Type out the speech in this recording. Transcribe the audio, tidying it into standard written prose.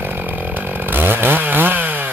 (no speech)